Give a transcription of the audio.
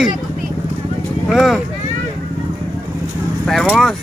Termos.